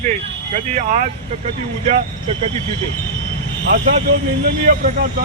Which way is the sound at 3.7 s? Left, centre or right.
Right.